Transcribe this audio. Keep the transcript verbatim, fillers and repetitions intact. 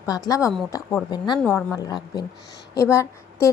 পাতলা বা মোটা করবেন না, নর্মাল রাখবেন। এবার তেল।